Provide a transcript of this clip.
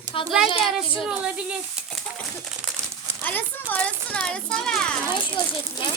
Belki Aras'ın olabilir. Arasın bu, Aras'ın, Aras'a ver. Boş poşet.